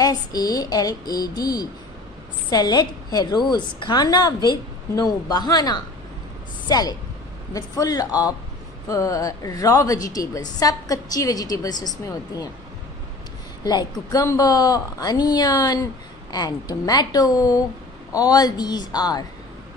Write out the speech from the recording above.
SALAD, salad है रोज खाना with no बहाना। Salad with full of raw vegetables, सब कच्ची वेजिटेबल्स उसमें होती हैं, like cucumber, onion and tomato, all these are.